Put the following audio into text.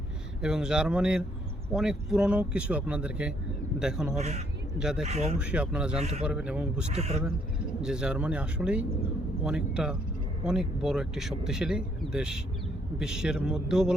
এবং জার্মানির অনেক পুরনো কিছু আপনাদেরকে দেখানো হবে, যা দেখলে অবশ্যই আপনারা জানতে পারবেন এবং বুঝতে পারবেন যে জার্মানি আসলেই অনেক বড় একটি শক্তিশালী দেশ, বিশ্বের মধ্যেও বলা।